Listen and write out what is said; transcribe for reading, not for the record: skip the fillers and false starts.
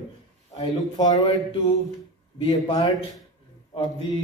I look forward to be a part of the